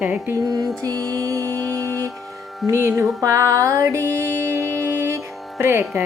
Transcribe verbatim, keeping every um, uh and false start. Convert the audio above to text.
ప్రకటించి, నిను పాడి ప్రక.